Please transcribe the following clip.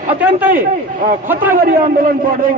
अत्यन्तै खतरा गरी आन्दोलन बढ्दै।